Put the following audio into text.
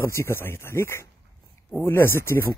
غبتي كتعيط عليك ولا هزت التليفون.